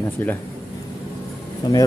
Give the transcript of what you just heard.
Na sila. So meron